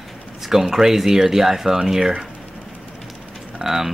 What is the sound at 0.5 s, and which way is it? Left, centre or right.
Speech, centre.